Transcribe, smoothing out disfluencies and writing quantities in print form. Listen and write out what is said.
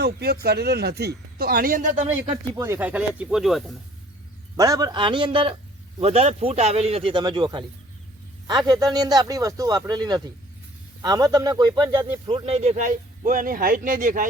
ઉપયોગ કરેલો નથી. તો આની અંદર તમને એક જ ચીપો દેખાય ખાલી. આ ચીપો જુઓ તમે, બરાબર? આની અંદર વધારે ફૂટ આવેલી નથી. તમે જુઓ ખાલી, આ ખેતરની અંદર આપણી વસ્તુ વાપરેલી નથી. આમાં તમને કોઈ પણ જાતની ફ્રૂટ નહીં દેખાય, બહુ એની હાઇટ નહીં દેખાય.